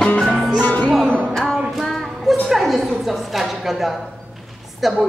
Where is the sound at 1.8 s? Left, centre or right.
Centre.